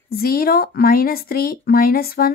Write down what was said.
0, -3, -1.